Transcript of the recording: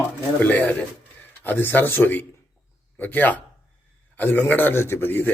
பிள்ளையார். அது சரஸ்வதி. ஓகேயா? அது வெங்கடாஜலபதி. இது.